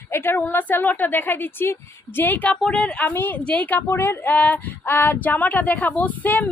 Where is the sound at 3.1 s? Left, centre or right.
Left.